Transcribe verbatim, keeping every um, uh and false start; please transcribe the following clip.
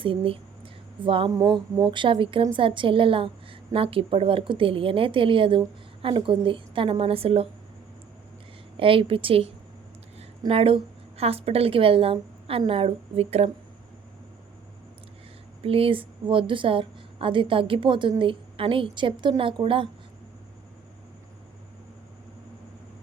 వామ్మో, మోక్ష విక్రమ్ సార్ చెల్లెలా? నాకు ఇప్పటి వరకు తెలియనే తెలియదు అనుకుంది తన మనసులో. ఏయ్ పిచ్చి, నడు హాస్పిటల్కి వెళ్దాం అన్నాడు విక్రమ్. ప్లీజ్ వద్దు సార్, అది తగ్గిపోతుంది అని చెప్తున్నా కూడా.